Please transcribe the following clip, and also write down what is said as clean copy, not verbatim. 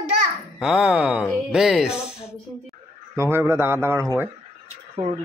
Bes. Nohoi বোলে ডাঙৰ ডাঙৰ হয়।